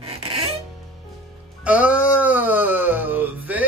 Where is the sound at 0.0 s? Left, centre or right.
Right.